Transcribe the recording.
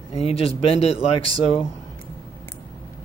And you just bend it like so.